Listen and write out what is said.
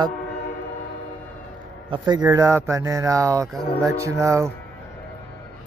I'll figure it up and then I'll kind of let you know.